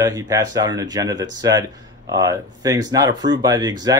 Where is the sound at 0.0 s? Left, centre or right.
Centre.